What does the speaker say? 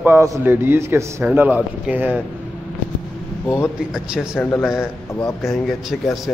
पास ladies के sandal आ चुके हैं, बहुत ही अच्छे सैंडल हैं। अब आप कहेंगे अच्छे कैसे?